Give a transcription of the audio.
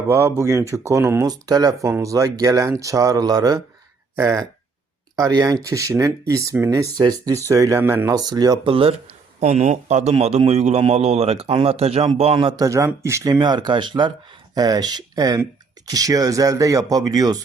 Merhaba, bugünkü konumuz telefonunuza gelen çağrıları arayan kişinin ismini sesli söyleme nasıl yapılır? Onu adım adım uygulamalı olarak anlatacağım. Bu anlatacağım işlemi arkadaşlar kişiye özel de yapabiliyorsunuz.